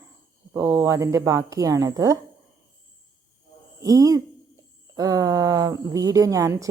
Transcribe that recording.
അപ്പോൾ അതിന്റെ ബാക്കിയാണിത്. ഈ വീഡിയോ ഞാൻ